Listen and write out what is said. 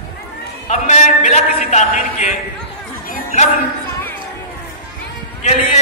अब मैं बिला किसी ताख़ीर के नज़्म के लिए।